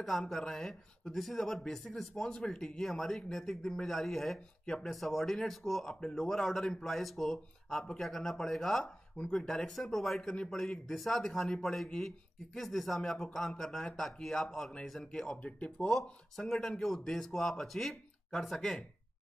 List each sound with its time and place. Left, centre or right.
0.0 s speech: centre
2.9 s speech: centre
10.9 s speech: centre
15.9 s speech: centre